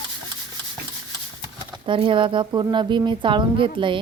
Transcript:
तर हे बघा, पूर्ण बी मी चाळून घेतलं आहे.